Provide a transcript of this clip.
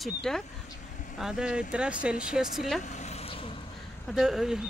വെച്ചിട്ട് അത് ഇത്ര സെൽഷ്യസിൽ അത്.